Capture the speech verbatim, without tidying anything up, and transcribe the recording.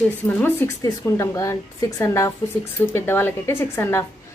చేసి మనము సిక్స్ తీసుకుంటాం కదా, six and half six, పెద్దవాళ్ళకైతే six and half.